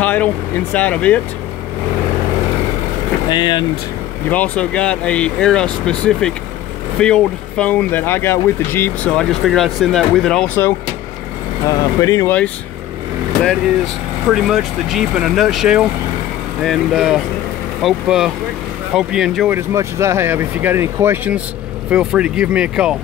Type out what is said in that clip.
Title inside of it. And you've also got a era specific field phone that I got with the Jeep, so I just figured I'd send that with it also. But anyways, that is pretty much the Jeep in a nutshell, and hope you enjoyed as much as I have. If you got any questions, feel free to give me a call.